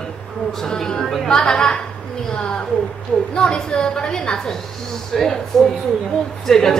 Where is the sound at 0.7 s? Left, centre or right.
Centre.